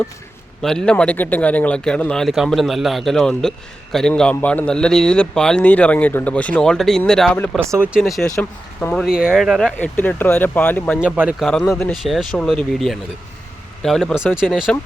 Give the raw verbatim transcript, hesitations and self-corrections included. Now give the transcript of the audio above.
നല്ല മടിക്കെട്ടും കാര്യങ്ങളൊക്കെയാണ്. നാല് കാമ്പിന് നല്ല അകലമുണ്ട്, കരിങ്കാമ്പാണ്. നല്ല രീതിയിൽ പാൽ നീരിറങ്ങിയിട്ടുണ്ട്. പശുവിന് ഓൾറെഡി ഇന്ന് രാവിലെ പ്രസവിച്ചതിന് ശേഷം നമ്മളൊരു ഏഴര എട്ട് ലിറ്റർ വരെ പാല് മഞ്ഞപ്പാൽ കറന്നതിന് ശേഷമുള്ളൊരു വീഡിയോ ആണിത്. രാവിലെ പ്രസവിച്ചതിന് ശേഷം.